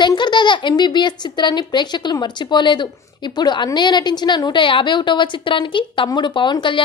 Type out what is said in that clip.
Shankar Dada MBBS చిత్రాన్ని ప్రేక్షకులు మర్చిపోలేదు. ఇప్పుడు అన్నయ్య నటించిన 151వ చిత్రానికి తమ్ముడు పవన్ కళ్యాణ్.